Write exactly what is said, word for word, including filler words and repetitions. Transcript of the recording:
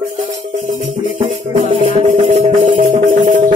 (no speech)